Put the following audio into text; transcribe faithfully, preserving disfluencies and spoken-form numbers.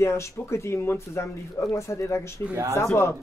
Der Spucke, die im Mund zusammenlief. Irgendwas hat er da geschrieben. Ja, Mit Sabber.